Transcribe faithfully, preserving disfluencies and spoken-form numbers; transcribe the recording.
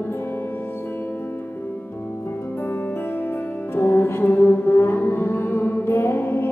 But her mountain.